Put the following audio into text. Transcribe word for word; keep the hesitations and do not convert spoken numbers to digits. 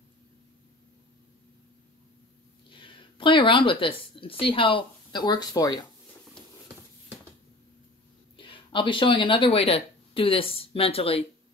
Play around with this and see how it works for you. I'll be showing another way to do this mentally.